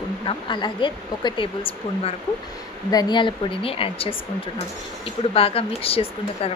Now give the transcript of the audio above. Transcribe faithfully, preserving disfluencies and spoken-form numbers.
అలాగే ఒక table spoon వరకు ధనియాల పొడిని యాడ్ చేసుకుంటున్నాం. ఇప్పుడు బాగా మిక్స్ చేసుకున్న తర్వాత.